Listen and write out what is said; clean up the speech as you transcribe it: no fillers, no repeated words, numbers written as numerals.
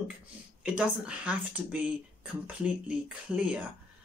It doesn't have to be completely clear.